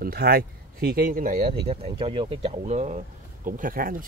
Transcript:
Mình thay khi cái này á, thì các bạn cho vô cái chậu nó cũng kha khá chút.